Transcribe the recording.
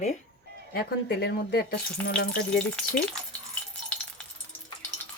এখন তেলের মধ্যে একটা শুকনো লঙ্কা দিয়ে দিচ্ছি।